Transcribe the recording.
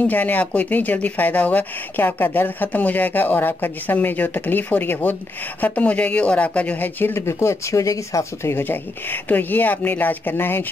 जाने आपको इतनी जल्दी फ़ायदा होगा कि आपका दर्द ख़त्म हो जाएगा और आपका जिस्म में जो तकलीफ़ हो रही है वो ख़त्म हो जाएगी और आपका जो है जिल्द बिल्कुल अच्छी हो जाएगी, साफ़ सुथरी हो जाएगी। तो ये आपने इलाज करना है।